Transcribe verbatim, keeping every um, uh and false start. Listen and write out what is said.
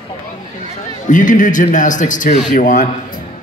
You can do gymnastics too if you want.